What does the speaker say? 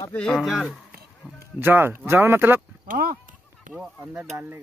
यहाँ पे है जाल। जाल, जाल मतलब? हाँ, वो अंदर डालने।